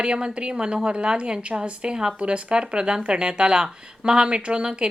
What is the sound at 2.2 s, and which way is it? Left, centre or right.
Speech, right.